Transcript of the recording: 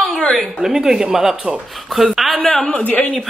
Hungry. Let me go and get my laptop, because I know I'm not the only